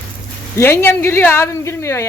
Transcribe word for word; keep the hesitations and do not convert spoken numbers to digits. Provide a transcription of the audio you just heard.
Yengem gülüyor, abim gülmüyor ya.